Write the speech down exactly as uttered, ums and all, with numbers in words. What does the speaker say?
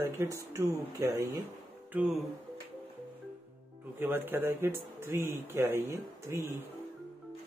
है kids? To. क्या है ये? टू। टू के बाद क्या आता है किड्स? थ्री। क्या है ये? थ्री।